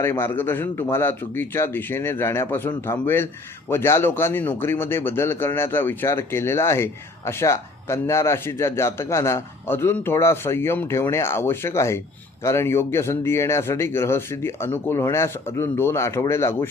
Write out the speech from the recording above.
मार्गदर्शन तुम्हाला चुकीच्या दिशेने जाण्यापासून थांबवेल व ज्या लोकांनी नोकरीमध्ये बदल करण्याचा विचार केलेला आहे अशा कन्या राशीच्या जातकांना अजून थोडा संयम ठेवणे आवश्यक आहे, कारण योग्य संधी येण्यासाठी ग्रहस्थिती अनुकूल होण्यास अजून 2 आठवडे लागू.